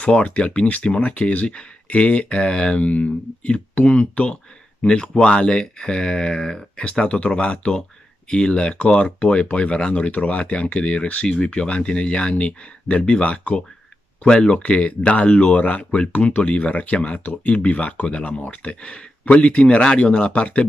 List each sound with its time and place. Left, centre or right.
0.0 s speech: left
4.8 s speech: left